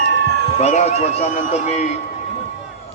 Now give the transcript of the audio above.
बऱ्याच वर्षांनंतर मी.